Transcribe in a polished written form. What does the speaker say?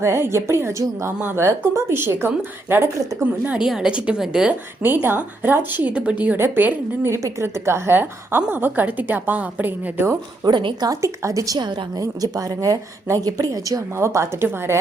எப்படியாச்சும் உங்க அம்மாவை கும்பாபிஷேகம் நடக்கிறதுக்கு முன்னாடியே அழைச்சிட்டு வந்து நீ தான் ராஜ் சேதுபதியோட பேர் நிரூபிக்கிறதுக்காக அம்மாவை கடத்திட்டாப்பா அப்படின்னதும் உடனே கார்த்திக் அதிர்ச்சி ஆகுறாங்க. இங்க பாருங்க, நான் எப்படியாச்சும் அம்மாவை பார்த்துட்டு வரேன்.